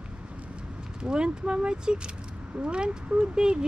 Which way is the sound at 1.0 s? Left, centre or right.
Right.